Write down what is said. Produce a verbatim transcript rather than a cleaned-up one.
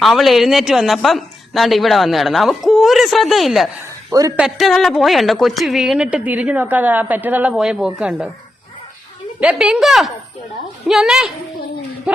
അവൾ എഴുന്നേറ്റ് വന്നപ്പം ദാണ്ട് ഇവിടെ വന്ന് കിടന്നു. അവൾക്ക് ഒരു ശ്രദ്ധയില്ല. ഒരു പെറ്റതള്ള പോയുണ്ടോ? കൊച്ചു വീണിട്ട് തിരിഞ്ഞു നോക്കാതെ ആ പെറ്റതള്ള പോയ പോക്കുണ്ടോ? ദേ പിങ്കു, ഇനി വന്നേ.